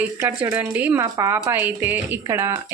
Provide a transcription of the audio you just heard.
ఇక్కడ చూడండి, మా పాప అయితే ఇక్కడ.